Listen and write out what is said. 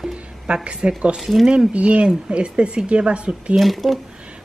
Para que se cocinen bien. Este sí lleva su tiempo.